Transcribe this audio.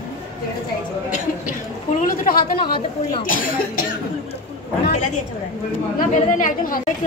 ফুলগুলো দুটো হাতে না, হাতে ফুল নাও। ফেলে দিয়েছে ওরা। না, ফেলে দেয়নি, একজন হাতে।